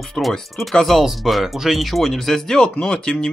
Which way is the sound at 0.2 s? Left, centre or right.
Centre.